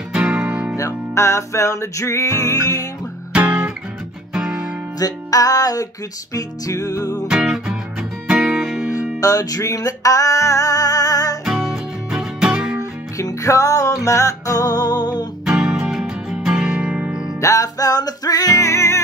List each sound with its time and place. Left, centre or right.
0.1 s music: centre
0.7 s music: left
3.3 s guitar: centre
4.3 s music: centre
4.9 s music: left
7.2 s music: centre
9.2 s music: left
11.4 s music: centre
13.2 s music: left
15.4 s music: centre
17.4 s music: left
18.7 s music: left